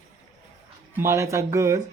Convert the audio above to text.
माळ्याचा गज.